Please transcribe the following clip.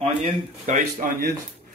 Onion, diced onions.